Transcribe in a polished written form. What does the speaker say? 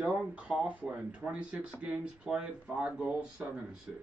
Dylan Coughlin, 26 games played, 5 goals, 7 assists.